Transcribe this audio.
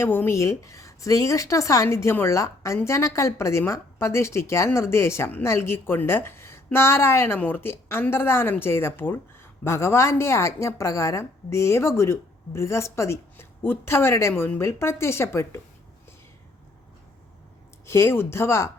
ഭൂമിയിൽ ശ്രീകൃഷ്ണ സാന്നിധ്യമുള്ള അഞ്ജനക്കൽ പ്രതിമ പ്രതിഷ്ഠിക്കാൻ നിർദ്ദേശം നൽകിക്കൊണ്ട് നാരായണമൂർത്തി അന്തർദാനം ചെയ്തപ്പോൾ ഭഗവാന്റെ ആജ്ഞപ്രകാരം ദേവഗുരു ബൃഹസ്പതി ഉദ്ധവരുടെ മുൻപിൽ പ്രത്യക്ഷപ്പെട്ടു. ഹേ ഉദ്ധവ,